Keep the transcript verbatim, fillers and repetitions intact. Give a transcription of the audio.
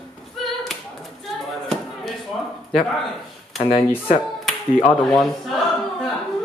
Yep. And then you set the other one.